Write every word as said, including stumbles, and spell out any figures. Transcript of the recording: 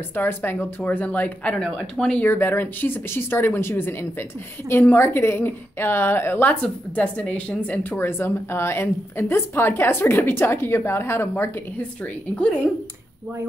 Star Spangled Tours, and like, I don't know, a twenty-year veteran. She's, she started when she was an infant in marketing, uh, lots of destinations and tourism. Uh, and in this podcast, we're gonna be talking about how to market history, including Wyoming.